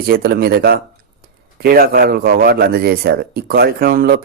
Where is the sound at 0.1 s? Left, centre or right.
Right.